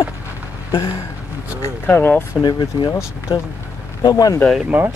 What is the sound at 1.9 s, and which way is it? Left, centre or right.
Speech, left.